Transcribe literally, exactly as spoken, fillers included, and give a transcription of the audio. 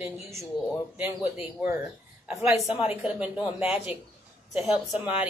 Than usual or than what they were. I feel like somebody could have been doing magic to help somebody.